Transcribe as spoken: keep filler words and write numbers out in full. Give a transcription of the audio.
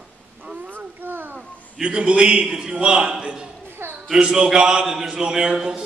You can believe if you want that there's no God and there's no miracles.